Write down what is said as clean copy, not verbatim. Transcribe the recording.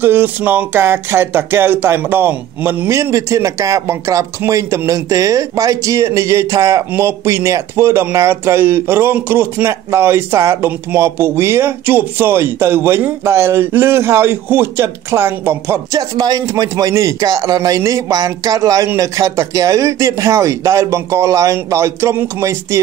គឺស្នងការខេត្តតាកែវតែម្ដងមិនមានវិធានការបង្ក្រាបក្មេងទំនើងទេបែរជានិយាយថាមកពីអ្នកធ្វើដំណើរត្រូវរងគ្រោះថ្នាក់ដោយសារដុំថ្មពួកវាជួបសយទៅវិញដែលលឺហើយហួសចិត្តខ្លាំងបំផុត។ ជាក់ស្ដែងថ្មីៗនេះករណីនេះបានកើតឡើងនៅខេត្តតាកែវទៀតហើយដែលបង្កឡើងដោយក្រុមក្មេងស្ទា។